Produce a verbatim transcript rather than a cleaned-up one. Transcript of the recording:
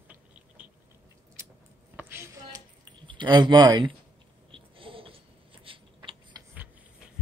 Of mine.